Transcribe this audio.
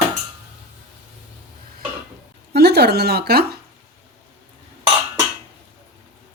ഒന്ന് തുറന്ന് നോക്കാം.